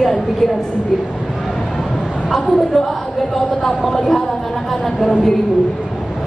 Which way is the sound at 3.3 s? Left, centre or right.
Centre.